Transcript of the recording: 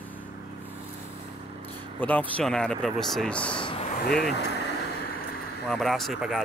Vou dar uma funcionada para vocês verem. Um abraço aí pra galera.